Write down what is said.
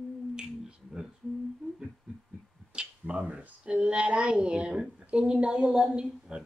Just a miss. My miss. That I am. And you know you love me. I